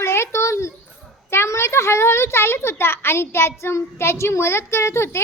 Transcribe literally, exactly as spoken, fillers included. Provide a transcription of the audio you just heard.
तो त्यामुळे तो हळूहळू चालत होता आणि त्याचं त्याची मदत करत होते.